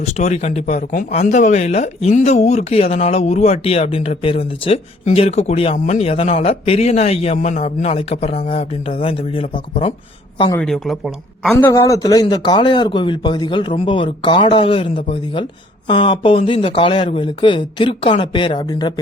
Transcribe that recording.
Story கண்டிப்பாக இருக்கும். அந்த வகையில் இந்த ஊருக்கு எதனால் உருவாட்டி அப்படின்ற பேர் வந்துச்சு, இங்கே இருக்கக்கூடிய அம்மன் எதனால் பெரியநாயகி அம்மன் அப்படின்னு அழைக்கப்படுறாங்க அப்படின்றத இந்த வீடியோவில் பார்க்க போகிறோம். வாங்க வீடியோக்குள்ளே போகலாம். அந்த காலத்தில் இந்த காளையார் கோவில் பகுதிகள் ரொம்ப ஒரு காடாக இருந்த பகுதிகள். அப்போ வந்து இந்த காளையார் கோயிலுக்கு திருக்கான பேர் அப்படின்ற